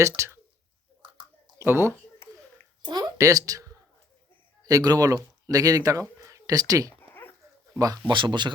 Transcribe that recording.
Test বাবু, test. এই ঘুরে বলো, দেখি এদিক তাকাও, টেস্টি। বাহ, বসো বসে।